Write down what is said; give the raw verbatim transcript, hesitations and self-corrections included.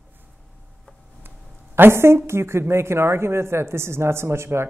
I think you could make an argument that this is not so much about